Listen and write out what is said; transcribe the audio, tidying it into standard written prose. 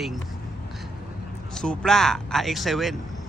Supra RX-7.